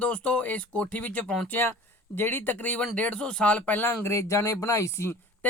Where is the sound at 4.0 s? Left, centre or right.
Left.